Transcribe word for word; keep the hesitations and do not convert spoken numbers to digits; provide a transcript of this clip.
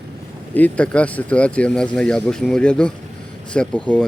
І така ситуація у нас на яблучному ряду. Все поховано.